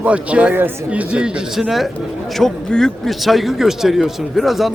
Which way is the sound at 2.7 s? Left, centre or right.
Centre.